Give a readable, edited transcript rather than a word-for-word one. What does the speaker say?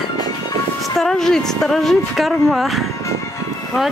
Сторожит, сторожит корма.